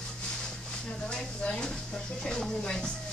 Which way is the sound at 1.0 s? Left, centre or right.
Centre.